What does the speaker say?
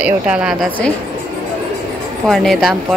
एउटा लाँदा चाहिँ पर्ने दाम।